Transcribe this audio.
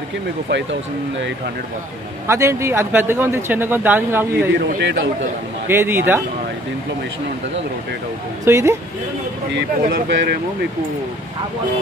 మీకు 5800 పడుతుంది. అదేంటి అది పెద్దగా ఉంది, చిన్నగా ఉంది, దానికి నాకు ఇది రొటేట్ అవుతుంది అన్నమాట. ఏది ఇదా? దీంట్లో మెషిన్ ఉంటుంది, అది రొటేట్ అవుతుంది. సో ఇది ఈ పోలర్ బేర్ ఏమో మీకు.